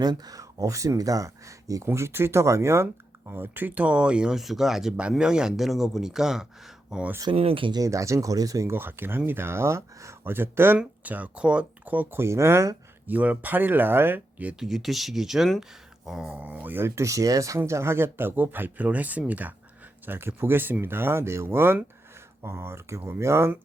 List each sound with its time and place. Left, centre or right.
0.0 s speech: right; by 7.0 s centre
7.3 s speech: right
7.8 s speech: right
8.7 s speech: right
10.8 s speech: centre
12.2 s speech: right
13.1 s speech: centre
14.6 s speech: centre; by 23.5 s right